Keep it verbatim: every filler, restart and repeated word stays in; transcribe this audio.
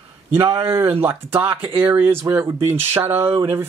You know, and like the darker areas where it would be in shadow and everything.